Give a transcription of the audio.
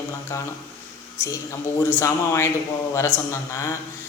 காணோம். சரி, நம்ம ஒரு சாமான் வாங்கிட்டு வர சொன்னோன்னா.